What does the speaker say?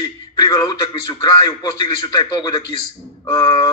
privela utakmicu kraju, postigli su taj pogodak iz